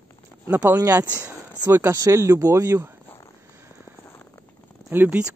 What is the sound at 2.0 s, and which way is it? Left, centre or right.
Speech, right.